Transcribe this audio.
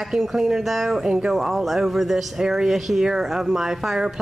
Vacuum cleaner though and go all over this area here of my fireplace.